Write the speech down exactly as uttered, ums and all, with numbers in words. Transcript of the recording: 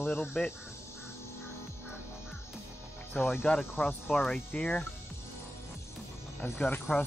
A little bit. So I got a crossbar right there. I've got a crossbar.